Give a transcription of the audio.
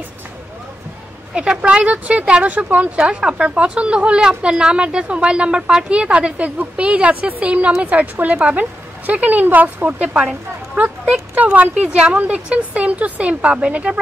এটার প্রাইস হচ্ছে 1350। আপনার পছন্দ হলে আপনার নাম, address, mobile number পাঠিয়ে তাদের ফেসবুক পেজ আছে, সেম নামে সার্চ করলে পাবেন, সেখানে ইনবক্স করতে পারেন। প্রত্যেকটা ওয়ান পিস যেমন দেখছেন same to same পাবেন। এটা।